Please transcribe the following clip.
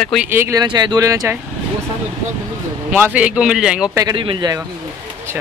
कोई एक लेना चाहे, दो लेना चाहे, वो सब दुकान पे मिल जाएगा। वहाँ से एक दो मिल जाएंगे और पैकेट भी मिल जाएगा। अच्छा।